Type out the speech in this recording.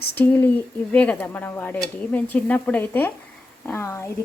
Steel ఇవే కదా మనం వాడేటి. మేము చిన్నప్పుడైతే ఇది.